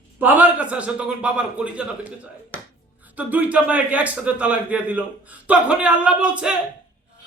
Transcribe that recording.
বাবার কাছে আসে, তখন বাবার কলিজাটা ফেটে যায়। তো দুইটা মেয়েকে একসাথে তালাক দিয়ে দিল। তখনই আল্লাহ বলছে,